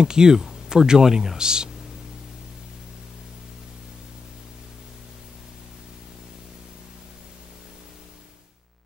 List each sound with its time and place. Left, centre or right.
0.0 s speech: right